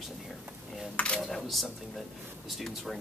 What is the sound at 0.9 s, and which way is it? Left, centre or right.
Speech, left.